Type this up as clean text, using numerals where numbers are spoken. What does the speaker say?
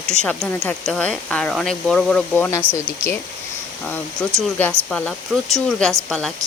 একটু সাবধানে থাকতে হয়। আর অনেক বড় বড় বন আছে ওদিকে, প্রচুর গাছপালা, প্রচুর গাছপালা।